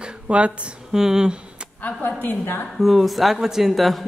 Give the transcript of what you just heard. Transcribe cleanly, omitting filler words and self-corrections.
What? Aqua tinta. Loose. Aqua tinta.